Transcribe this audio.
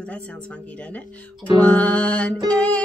That sounds funky, doesn't it? 1,